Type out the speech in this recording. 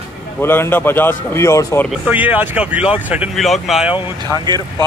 गोला गंडा 50 का भी और 100 रुपये। तो ये आज का vlog, sudden vlog में आया हूँ जहांगीर।